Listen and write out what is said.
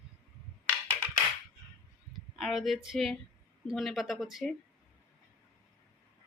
আরও দিচ্ছি ধনে পাতা কুচি।